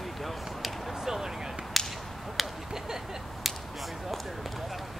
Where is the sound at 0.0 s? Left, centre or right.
Centre.